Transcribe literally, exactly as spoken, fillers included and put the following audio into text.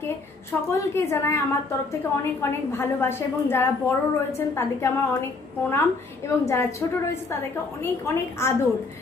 সকলকে জানাই আমার তরফ থেকে অনেক অনেক ভালোবাসা, এবং যারা বড় রয়েছেন তাদেরকে আমার অনেক প্রণাম, এবং যারা ছোট রয়েছে তাদেরকে অনেক অনেক আদর।